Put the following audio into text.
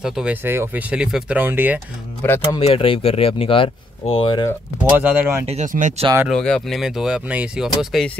तो वैसे officially fifth round ही है। प्रथम भैया ड्राइव कर रहे हैं अपनी कार और बहुत ज़्यादा एडवांटेज है उसमें। 4 लोग हैं, अपने में 2 है, अपना एसी ऑफ है, उसका एसी।